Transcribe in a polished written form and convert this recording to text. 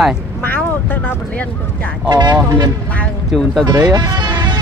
មកទៅដល់ពលានកូនចា អូមានជូនទៅកូរ៉េ។